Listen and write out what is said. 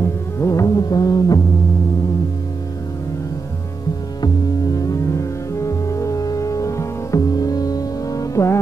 Ri.